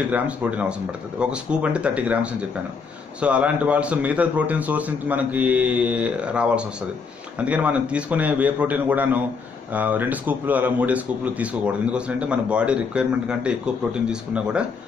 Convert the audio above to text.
Grams protein అవసరం పడుతుంది. ఒక స్కూప్ అంటే 30 గ్రామ్స్ అని చెప్పాను. సో అలాంటి వాళ్ళు మిగతా ప్రోటీన్ సోర్స్ నుంచి మనకి రావాల్సి వస్తుంది. అందుకని మనం తీసుకునే వే ప్రోటీన్ కూడాను 2 స్కూప్లు అలా 3 స్కూప్లు తీసుకోకూడదు. ఎందుకోసం అంటే మన బాడీ రిక్వైర్మెంట్ కంటే ఎక్కువ ప్రోటీన్ తీసుకున్నా కూడా